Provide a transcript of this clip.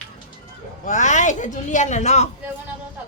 ว้ายใส่ทุเรียนเหรอเนาะ เดี๋ยวมันเอาโทรศัพท์